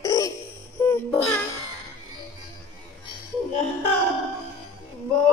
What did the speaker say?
Não.